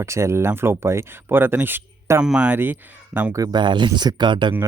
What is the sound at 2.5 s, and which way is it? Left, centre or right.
Speech, right.